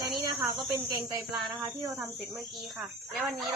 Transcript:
และนี่นะคะก็เป็นแกงไตปลานะคะ ที่เราทำเสร็จเมื่อกี้ค่ะ และวันนี้